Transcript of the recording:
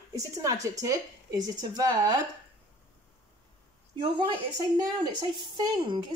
Is it an adjective? Is it a verb? You're right, it's a noun, it's a thing.